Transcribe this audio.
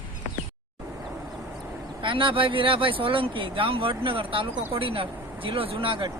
કાનાભાઈ વીરાભાઈ સોલંકી, ગામ વડનગર, તાલુકો કોડીનાર, જિલ્લો જુનાગઢ.